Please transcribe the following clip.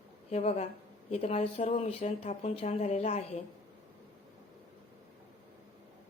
हे बघा, इथे माझं सर्व मिश्रण थापून छान झालेलं आहे.